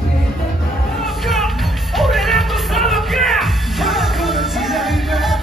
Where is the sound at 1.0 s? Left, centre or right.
Centre.